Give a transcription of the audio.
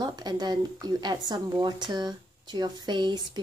And then you add some water to your face.